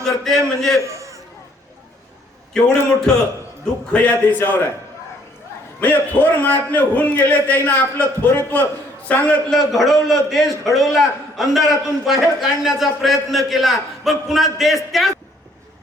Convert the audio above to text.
करते म्हणजे केवढं मोठं दुःख या देशावर आहे. म्हणजे थोर महात्मे होऊन गेले, त्यांना आपलं थोरत्व सांगितलं, घडवलं, देश घडवला, अंधारातून बाहेर काढण्याचा प्रयत्न केला, पण पुन्हा देश त्या.